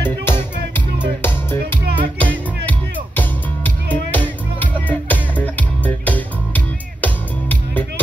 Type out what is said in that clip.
Do it, baby, do it. God gave you that gift. Go ahead, God gave you.